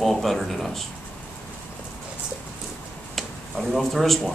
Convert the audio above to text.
Better than us. I don't know if there is one.